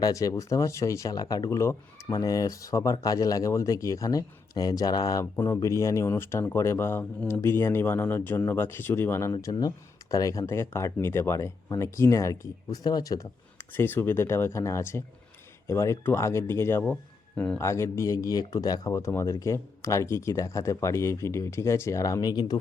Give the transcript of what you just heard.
আছে, বুঝতে পারছো? এই চালা কাঠগুলো মানে সবার কাজে লাগে বলতে কি, এখানে যারা কোনো বিরিয়ানি অনুষ্ঠান করে বা বিরিয়ানি বানানোর জন্য বা খিচুড়ি বানানোর জন্য তারা এখান থেকে কাঠ নিতে পারে, মানে কিনে আর কি, বুঝতে পারছো তো? সেই সুবিধাটাও এখানে আছে। এবার একটু আগের দিকে যাব, আগের দিকে গিয়ে একটু দেখাবো তোমাদেরকে আর কি কি দেখাতে পারি এই ভিডিও, ঠিক আছে? আর আমি কিন্তু।